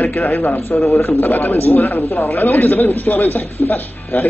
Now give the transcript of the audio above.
كده هيفضل على المستوى ده وهو داخل البطولة 7 8 سنين. وهو داخل البطولة العربية. أنا قلت الزمالك مش بطوله عربية ينسحب، ما ينفعش.